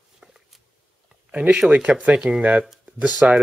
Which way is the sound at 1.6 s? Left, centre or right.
Right.